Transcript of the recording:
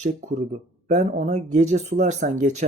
Çiçek kurudu. Ben ona gece sularsan geçer.